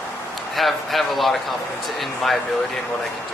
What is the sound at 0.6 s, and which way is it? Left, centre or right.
Speech, centre.